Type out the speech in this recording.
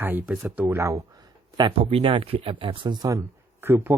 ทยเป็นศัตรูเรา แต่ภพวินาศคือแอบแอบซ่อนๆ คือพวก